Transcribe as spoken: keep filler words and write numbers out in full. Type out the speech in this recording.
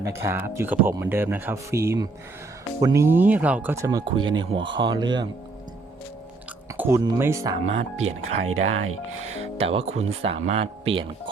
นะครับ อยู่กับผมเหมือนเดิมนะครับฟิล์ม วันนี้เราก็จะมาคุยกันในหัวข้อเรื่อง คุณไม่สามารถเปลี่ยนใครได้ แต่ว่าคุณสามารถเปลี่ยน